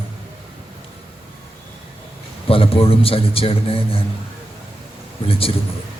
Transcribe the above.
പലപ്പോഴും സനിച്ചേട്ടനെ ഞാൻ വിളിച്ചിരുന്നത്.